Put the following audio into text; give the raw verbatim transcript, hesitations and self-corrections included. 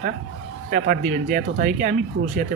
একটা পেপার দিবেন যে এত তারিখে আমি ক্রোয়েশিয়াতে।